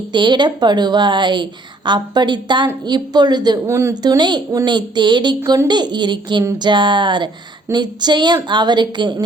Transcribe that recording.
தேடப்படுவாய். அப்படித்தான் இப்பொழுது உன் துணை உன்னை தேடிக்கொண்டு இருக்கின்றார். நிச்சயம் அவருக்கு.